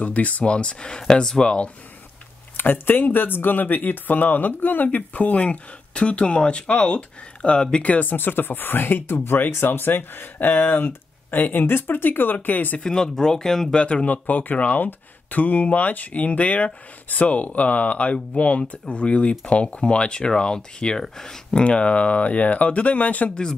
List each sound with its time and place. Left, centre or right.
0.0 s speech: left
2.5 s speech: left
12.7 s speech: centre
13.7 s speech: left
21.5 s speech: left